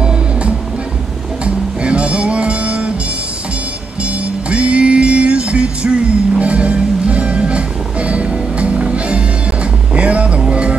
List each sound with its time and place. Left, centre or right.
0.0 s music: right
4.0 s music: right